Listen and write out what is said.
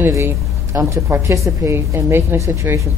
To participate in making the situation.